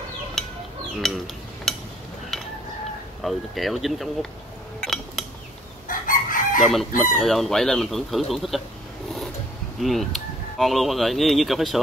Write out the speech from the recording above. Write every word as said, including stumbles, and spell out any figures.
Ừ. Ừ, cái kẹo nó dính cống hút. Rồi mình mình rồi mình quậy lên mình thưởng thử thưởng thức coi. Ừ, ngon luôn mọi người, như, như cà phê sữa.